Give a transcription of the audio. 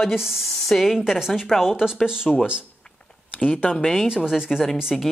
Ser interessante para outras pessoas. E também, se vocês quiserem me seguir,